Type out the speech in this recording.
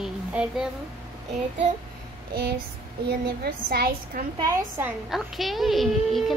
It is universe size comparison. Okay, you can.